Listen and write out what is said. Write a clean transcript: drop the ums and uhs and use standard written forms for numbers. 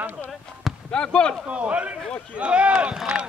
Γκολ! Όχι.